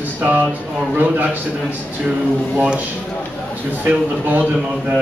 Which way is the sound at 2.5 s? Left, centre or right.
Centre.